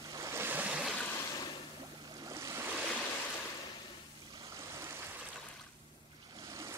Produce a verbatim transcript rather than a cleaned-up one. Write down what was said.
(no speech)